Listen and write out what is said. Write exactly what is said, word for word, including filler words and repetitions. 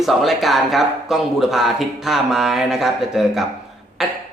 สองรายการครับก้องบูรพาทิศท่าไม้นะครับ จะเจอกับแอด